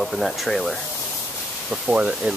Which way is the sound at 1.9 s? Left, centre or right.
Right.